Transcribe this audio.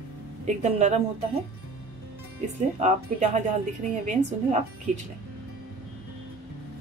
एकदम नरम होता है, इसलिए आपको जहाँ जहाँ दिख रही है वेन्स उन्हें आप खींच लें।